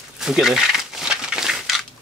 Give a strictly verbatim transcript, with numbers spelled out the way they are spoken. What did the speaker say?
We'll get there.